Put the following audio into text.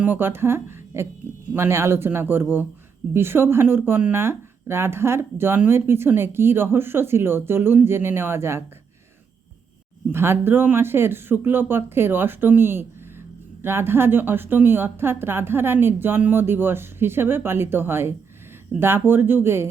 কথা মানে আলোচনা করব। বৃষভানুর কন্যা রাধার জন্মের পিছনে কী রহস্য ছিল, চলুন জেনে নেওয়া যাক। ভাদ্র মাসের শুক্লপক্ষের অষ্টমী রাধা অষ্টমী অর্থাৎ রাধারানীর জন্মদিবস হিসেবে পালিত হয়। দ্বাপর যুগে।